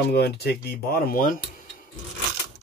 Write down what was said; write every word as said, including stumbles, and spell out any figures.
I'm going to take the bottom one.